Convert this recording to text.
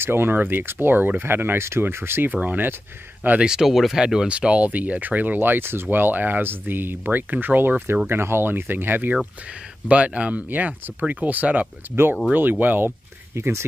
Owner of the Explorer would have had a nice 2-inch receiver on it. They still would have had to install the trailer lights as well as the brake controller if they were going to haul anything heavier. But yeah, it's a pretty cool setup. It's built really well. You can see